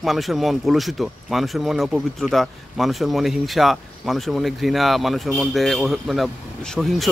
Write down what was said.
মানুষের মন কলুষিত, মানুষের মনে অপবিত্রতা, মানুষের মনে হিংসা, মানুষের মনে ঘৃণা, মানুষের মধ্যে মানে সহিংস।